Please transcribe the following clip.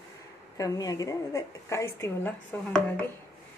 ಕಮ್ಮಿ ಆಗಿದೆ. ಅದೇ ಕಾಯಿಸ್ತೀವಲ್ಲ, ಸೊ ಹಾಗಾಗಿ.